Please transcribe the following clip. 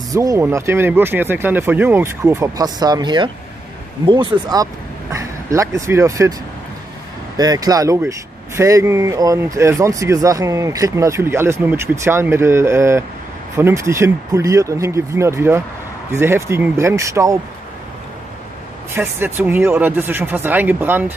So, nachdem wir den Burschen jetzt eine kleine Verjüngungskur verpasst haben hier, Moos ist ab, Lack ist wieder fit. Klar, logisch. Felgen und sonstige Sachen kriegt man natürlich alles nur mit Spezialmittel vernünftig hinpoliert und hingewienert wieder. Diese heftigen Bremsstaub, Festsetzungen hier oder das ist schon fast reingebrannt.